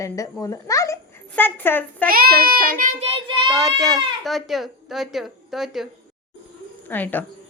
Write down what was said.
2, 3, 4. Success, success, success. തോറ്റു, തോറ്റു, തോറ്റു, തോറ്റു. ആയിട്ടോ.